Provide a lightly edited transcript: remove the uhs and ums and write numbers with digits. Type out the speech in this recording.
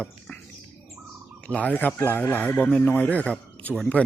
หลายครับ หลายหลาย บ่แม่นน้อยเด้อครับ สวนเพิ่น